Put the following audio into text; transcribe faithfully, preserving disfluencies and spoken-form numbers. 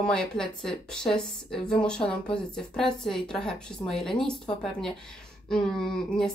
Moje plecy przez wymuszoną pozycję w pracy i trochę przez moje lenistwo pewnie mm,